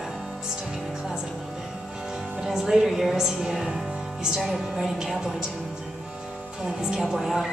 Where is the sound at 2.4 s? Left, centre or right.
Centre.